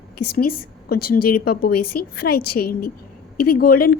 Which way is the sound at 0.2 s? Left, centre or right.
Left.